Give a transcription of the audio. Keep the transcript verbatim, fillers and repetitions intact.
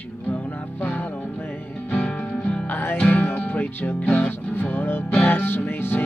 You will not follow me. I ain't no preacher, 'cause I'm full of blasphemy. See.